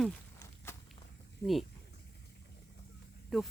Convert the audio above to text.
นี่ ดู